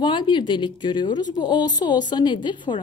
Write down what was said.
Oval bir delik görüyoruz. Bu olsa olsa nedir?